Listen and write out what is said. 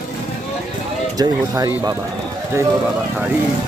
जय हो थारी बाबा, जय हो बाबा थारी।